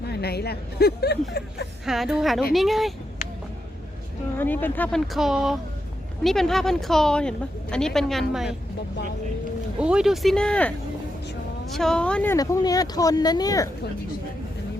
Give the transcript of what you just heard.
มาไหนล่ะ หาดูหาดูนี่ไงอ๋ออันนี้เป็นผ้าพันคอ นี่เป็นผ้าพันคอเห็นปะอันนี้เป็นงานใหม่ เบา อุ้ยดูสิน่าช้อนน่ะนะพวกเนี้ยทนนะเนี่ย ๆทนอันนี้